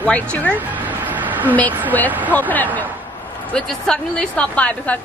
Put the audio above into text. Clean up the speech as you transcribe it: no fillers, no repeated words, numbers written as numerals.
White sugar mixed with coconut milk. We just suddenly stopped by because